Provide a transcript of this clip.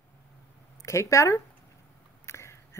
Cake batter.